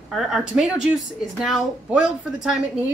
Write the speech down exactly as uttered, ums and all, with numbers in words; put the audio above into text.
Our, our tomato juice is now boiled for the time it needs.